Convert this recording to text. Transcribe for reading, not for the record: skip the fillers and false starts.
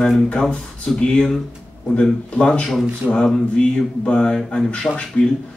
Einen Kampf zu gehen und den Plan schon zu haben, wie bei einem Schachspiel.